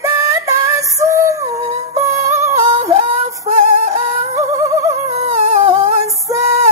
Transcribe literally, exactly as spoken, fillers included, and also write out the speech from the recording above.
نسوا الله فأنساهم.